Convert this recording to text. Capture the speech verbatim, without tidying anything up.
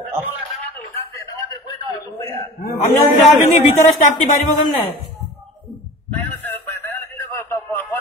আপনি উপরে আবিনি, ভিতরে স্টাফটি বাড়িব কেমনে?